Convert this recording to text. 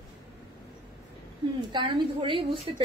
কারণ আমি ধরেই বুঝতে।